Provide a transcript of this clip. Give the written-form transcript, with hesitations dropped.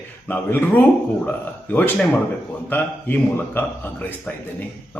ನಾವೆಲ್ಲರೂ ಕೂಡ ಯೋಚನೆ ಮಾಡಬೇಕು ಅಂತ ಈ ಮೂಲಕ ಆಗ್ರಹಿಸ್ತಾ ಇದ್ದೇನೆ.